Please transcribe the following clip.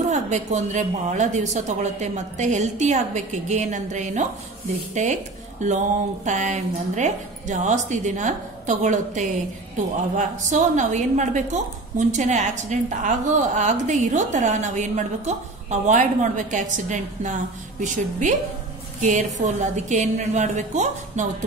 ಆಗಬೇಕು ಅಂದರೆ ಭಾಳ ದಿವಸ ತಗೊಳುತ್ತೆ. ಮತ್ತೆ ಹೆಲ್ತಿ ಆಗಬೇಕು ಎಗೇನ್ ಅಂದರೆ ಏನು? The take long time, ಅಂದರೆ ಜಾಸ್ತಿ ದಿನ ತಗೊಳುತ್ತೆ ಟು ಸೊ ನಾವು ಏನು ಮಾಡಬೇಕು? ಮುಂಚೆನೇ ಆಕ್ಸಿಡೆಂಟ್ ಆಗದೆ ಇರೋ ಥರ ನಾವು ಏನು ಮಾಡಬೇಕು? ಅವಾಯ್ಡ್ ಮಾಡಬೇಕು ಆಕ್ಸಿಡೆಂಟ್ನ. We should be careful. ಅದಕ್ಕೆ ಏನು ಮಾಡಬೇಕು ನಾವು?